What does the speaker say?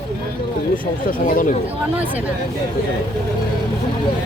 এগুলো সমস্যার সমাধান হইব? অন হয়েছে না।